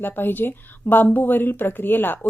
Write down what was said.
पाहिजे. बांबूवरील प्रक्रियेला.